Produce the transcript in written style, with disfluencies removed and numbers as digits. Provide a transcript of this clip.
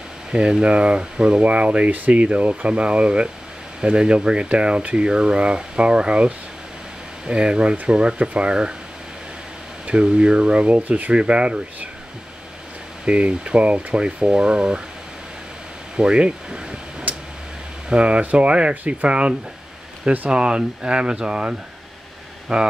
And for the wild AC that will come out of it, and then you'll bring it down to your powerhouse and run it through a rectifier to your voltage for your batteries, being 12, 24, or 48. So I actually found this on Amazon.